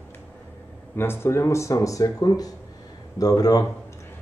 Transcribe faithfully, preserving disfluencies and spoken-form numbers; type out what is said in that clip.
Nastavljamo, samo sekund. Dobro.